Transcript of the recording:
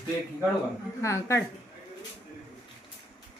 ते काढू का? हा, काढ.